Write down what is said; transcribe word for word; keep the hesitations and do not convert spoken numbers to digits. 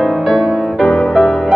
(no speech)